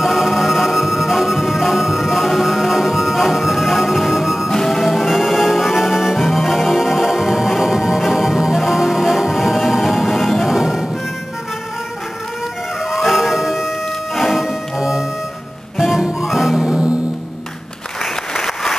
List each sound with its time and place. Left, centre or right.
0.0 s music: centre
4.5 s music: centre
4.9 s music: centre
12.9 s music: centre
16.6 s music: centre
18.3 s applause: centre